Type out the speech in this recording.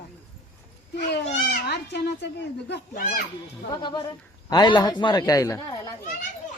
ते अर्चनाचा बी घातला वाढदिवस. बघा बरं. आईला हाक मारा की आईला. घालायला लागलाय.